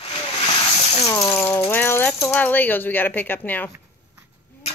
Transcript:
Oh, well, that's a lot of Legos we got to pick up now.